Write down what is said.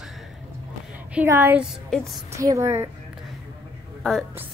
Hey guys, it's Taylor.